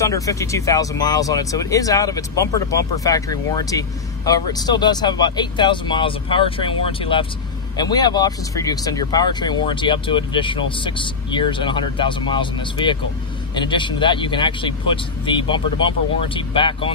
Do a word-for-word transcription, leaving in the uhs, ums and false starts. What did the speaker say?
Under fifty-two thousand miles on it, so it is out of its bumper-to-bumper factory warranty. However, it still does have about eight thousand miles of powertrain warranty left, and we have options for you to extend your powertrain warranty up to an additional six years and a hundred thousand miles on this vehicle. In addition to that, you can actually put the bumper-to-bumper warranty back on.